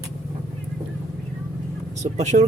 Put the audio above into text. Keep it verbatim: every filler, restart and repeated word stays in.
So pa-sure.